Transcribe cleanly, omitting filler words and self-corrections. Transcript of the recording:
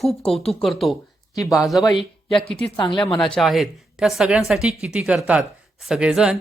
खूप कौतुक करतो की बाळजाबाई या किती चांगल्या मनाच्या आहेत, त्या सगळ्यांसाठी किती करतात. सगळेजण.